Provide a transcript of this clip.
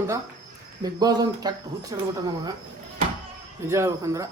ಅಂತ big boss ಒಂದು ಕೆಟ್ಟ ಹುಚ್ಚ ಹಿಡಿದ್ಬಿಟ್ಟ ನಮಗೆ, ನಿಜ ಹೇಳ್ಬೇಕಂದ್ರೆ.